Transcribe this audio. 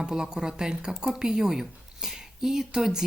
Була коротенька, копіюю. І тоді.